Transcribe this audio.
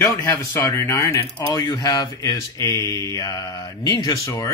Don't have a soldering iron and all you have is a ninja sword.